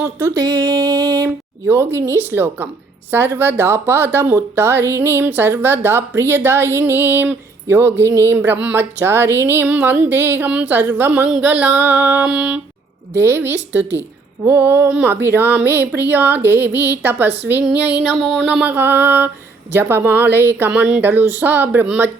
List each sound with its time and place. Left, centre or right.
0.0 s a woman's voice: right
0.3 s music: right
1.6 s a woman's voice: right; by 12.5 s centre
13.1 s a woman's voice: right
18.1 s a sound: centre
18.6 s a woman's voice: right
20.7 s a woman's voice: centre